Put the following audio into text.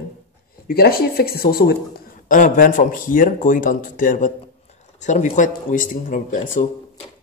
You can actually fix this also with a rubber band from here going down to there, but it's gonna be quite wasting rubber band. So.